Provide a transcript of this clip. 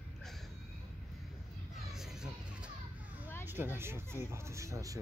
14 od 14.